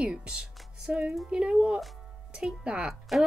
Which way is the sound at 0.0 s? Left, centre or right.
Centre.